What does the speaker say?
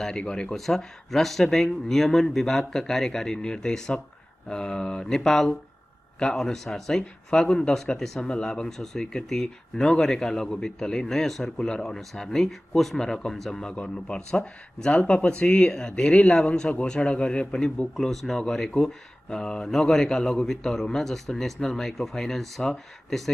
जारी गरेको छ। राष्ट्र ब्याङ्क नियमन विभागका कार्यकारी निर्देशक नेपालका अनुसार चाहिँ फागुन 10 गतेसम्म लाभांश स्वीकृति नगरेका लघुवित्तले नयाँ सर्कुलर अनुसार नै कोषमा रकम जम्मा गर्नुपर्छ। जालपापछि धेरै लाभांश घोषणा गरेर पनि बुक क्लोज नगरेका लघुवित्तहरूमा जस्तो national micro finance छ, त्यस्तै।